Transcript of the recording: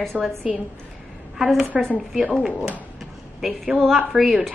So let's see. How does this person feel? Oh, they feel a lot for you.